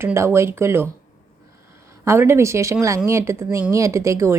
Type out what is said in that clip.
ഉണ്ടാവുമായിരിക്കുമല്ലോ. അവരുടെ വിശേഷങ്ങൾ അങ്ങേയറ്റത്തു നിന്ന് ഇങ്ങേയറ്റത്തേക്ക്.